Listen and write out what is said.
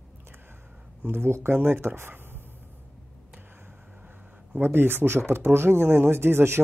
Двух коннекторов. В обеих случаях подпружиненные, но здесь зачем?